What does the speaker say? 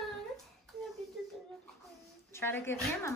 Try to give him a